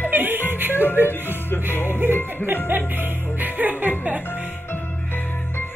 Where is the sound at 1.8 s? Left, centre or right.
Right.